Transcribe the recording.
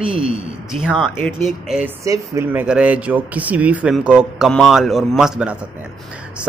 जी हाँ, एटली एक ऐसे फिल्म मेकर है जो किसी भी फिल्म को कमाल और मस्त बना सकते हैं।